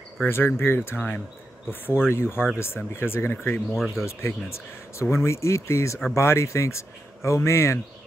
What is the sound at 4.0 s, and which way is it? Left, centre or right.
Speech, left.